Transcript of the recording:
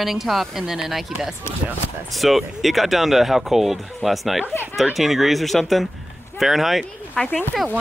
Running top and then a Nike vest, which I don't have vest. So it got down to how cold last night? 13 degrees or something? Fahrenheit? I think that